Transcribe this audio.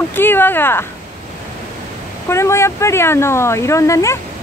大きい輪が、これもやっぱりいろんなね。